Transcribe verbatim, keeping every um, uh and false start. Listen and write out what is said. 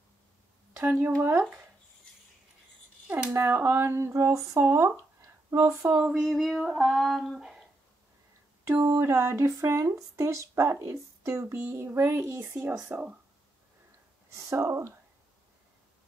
Turn your work, and now on row four, row four we will um, do the different stitch, but it still be very easy also. So.